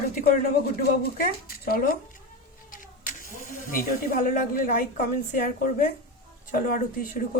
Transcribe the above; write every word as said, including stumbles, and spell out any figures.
আরতি করে নেবো গুড্ডু বাবুকে। চলো, ভিডিওটি ভালো লাগলে like, comment, share করবে। চলো আরতি শুরু।